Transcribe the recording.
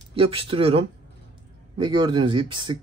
Yapıştırıyorum. Ve gördüğünüz gibi pislik.